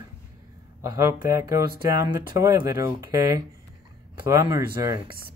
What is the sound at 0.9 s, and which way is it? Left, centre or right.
Speech, centre.